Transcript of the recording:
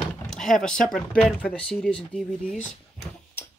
I have a separate bin for the CDs and DVDs.